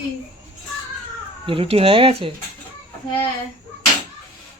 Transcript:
রুটি হয়ে গেছে? হ্যাঁ।